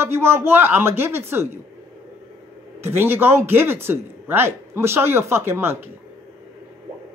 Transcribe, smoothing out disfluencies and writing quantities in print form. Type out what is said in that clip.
If you want war, I'm gonna give it to you. Davinia gonna give it to you, right? I'm gonna show you a fucking monkey.